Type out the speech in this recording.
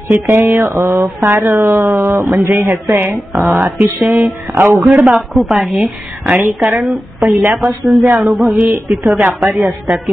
हे काही फार म्हणजे ह्याचं आहे, अतिशय अवघड बाब खूप आहे. आणि कारण पहिल्यापासून जे अनुभवी तिथं व्यापारी असतात.